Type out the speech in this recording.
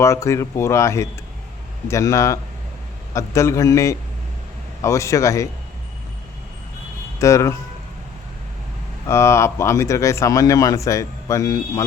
टवाळखोर पोरं आहेत ज्यांना अद्दल घडणे आवश्यक आहे. तर आम्ही तर काही सामान्य माणसं आहेत, पण मला.